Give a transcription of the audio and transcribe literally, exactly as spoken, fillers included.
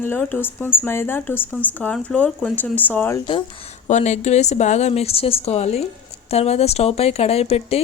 లో two spoons maida, two spoons cornflour, కొంచెం salt, one egg వేసి బాగా మిక్స్ చేసుకోవాలి. తర్వాత స్టవ్ పై కడాయి పెట్టి.